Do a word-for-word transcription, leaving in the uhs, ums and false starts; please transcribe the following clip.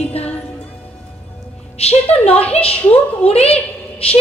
গান। সে তো নহে সুখ ওরে, সে।